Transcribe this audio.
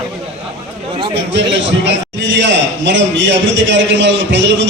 కంచర్ల శ్రీకాంత్. మనం ఈ అభివృద్ధి కార్యక్రమాలను ప్రజల ముందు.